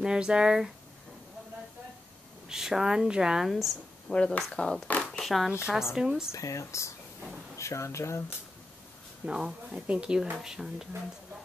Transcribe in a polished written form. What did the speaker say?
There's our Sean Johns. What are those called? Sean costumes? Pants. Sean Johns? No, I think you have Sean Johns.